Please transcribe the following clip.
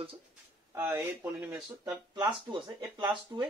এই পলিনমিয়েলছটো তাত প্লাছ 2 আছে, এই প্লাছ 2ৱে।